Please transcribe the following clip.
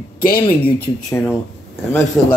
Gaming YouTube channel. I'm actually.